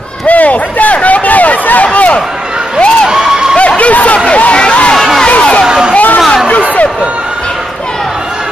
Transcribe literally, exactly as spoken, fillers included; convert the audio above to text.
Roll. Right there. Scramble up. Scramble up. Hey, do something. Do something. Come on. Do something.